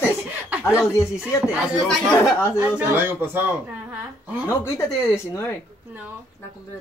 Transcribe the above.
A los 17. Hace 2 años. Hace 2 años. El año pasado. Ajá. No, ahorita tiene 19. No. La cumplió.